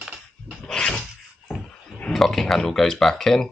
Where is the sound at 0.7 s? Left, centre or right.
Centre.